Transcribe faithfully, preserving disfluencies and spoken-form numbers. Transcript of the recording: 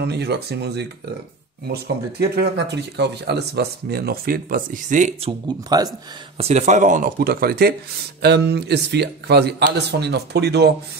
Noch nicht. Roxy Music äh, muss komplettiert werden. Natürlich kaufe ich alles, was mir noch fehlt, was ich sehe, zu guten Preisen, was hier der Fall war und auch guter Qualität. Ähm, ist wie quasi alles von ihnen auf Polydor.